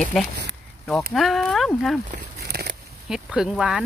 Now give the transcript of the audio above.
ห็ดเนี่ย ดอกงามงาม เห็ดเผิ้งหวาน